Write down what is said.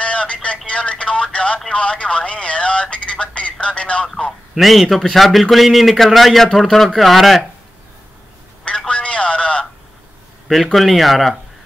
अभी चेक किया, लेकिन वो जहाँ थी वहाँ की वहीं है। आज तकरीबन तीसरा दिन है उसको। नहीं तो पेशाब बिल्कुल ही नहीं निकल रहा या थोड़ा थोड़ा आ रहा है? बिल्कुल नहीं आ रहा। बिल्कुल नहीं आ रहा।